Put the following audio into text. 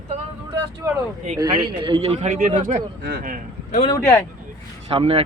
এই খাড়ি দিয়ে ঢুকবে। হ্যাঁ। উঠে আয়। সামনে।